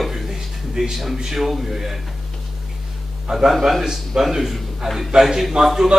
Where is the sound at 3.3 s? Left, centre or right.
Centre.